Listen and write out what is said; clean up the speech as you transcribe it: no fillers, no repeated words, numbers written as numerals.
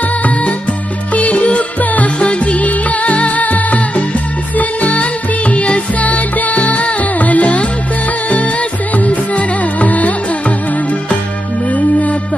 Hidup bahagia senantiasa dalam kesengsaraan. Mengapa?